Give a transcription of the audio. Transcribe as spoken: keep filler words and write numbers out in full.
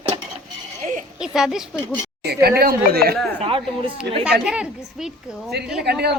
ஏய் சதீஷ் போய் குடு. கண்டுக்காம போகுது. சாப்பிட்டு முடிச்சுட்டு. சக்கரை இருக்கு ஸ்வீட்க்கு. சரி, இதுல கண்டுக்காம.